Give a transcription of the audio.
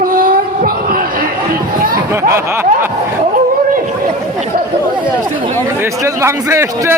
Stage ভাঙছে, stage.